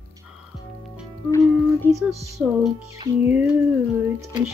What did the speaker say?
Oh, these are so cute. And